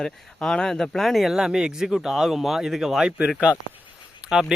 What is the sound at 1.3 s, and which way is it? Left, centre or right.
Speech, centre.